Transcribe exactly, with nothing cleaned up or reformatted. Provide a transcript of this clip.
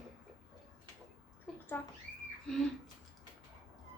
Çok güzel.